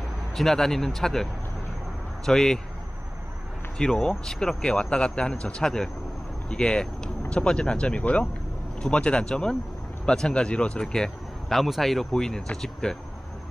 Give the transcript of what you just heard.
지나다니는 차들, 저희 뒤로 시끄럽게 왔다 갔다 하는 저 차들, 이게 첫 번째 단점이고요. 두 번째 단점은 마찬가지로 저렇게 나무 사이로 보이는 저 집들.